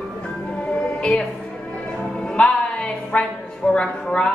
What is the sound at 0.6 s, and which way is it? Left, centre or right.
Music, left.